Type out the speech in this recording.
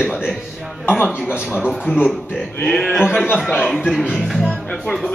マで天城湯ヶ島ロックンロールってわかりますか、言ってる意味。